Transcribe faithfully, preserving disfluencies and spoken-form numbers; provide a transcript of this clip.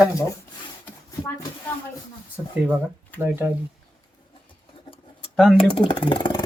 काय भाऊ? बाकीची काम आहेत ना. सत्य बघा, लाईट आली. ताणले कुठे?